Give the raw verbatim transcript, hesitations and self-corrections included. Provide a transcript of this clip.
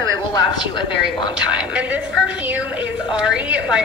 So it will last you a very long time. And this perfume is Ari by